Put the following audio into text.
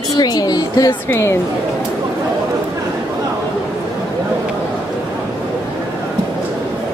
Screen, to the screen.